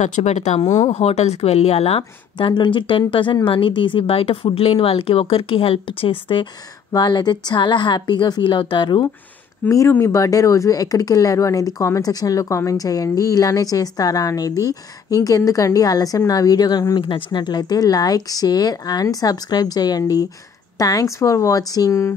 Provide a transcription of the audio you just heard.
ఖర్చు పెడతాము హోటల్స్కి వెళ్ళి. అలా దాంట్లో నుంచి 10% మనీ తీసి బయట ఫుడ్ లేని వాళ్ళకి ఒకరికి హెల్ప్ చేస్తే వాళ్ళైతే చాలా హ్యాపీగా ఫీల్ అవుతారు. మీరు మీ బర్త్డే రోజు ఎక్కడికి వెళ్ళారు అనేది కామెంట్ సెక్షన్లో కామెంట్ చేయండి. ఇలానే చేస్తారా అనేది. ఇంకెందుకండి ఆలస్యం, నా వీడియో కనుక మీకు నచ్చినట్లయితే like, share and subscribe చేయండి. Thanks for watching.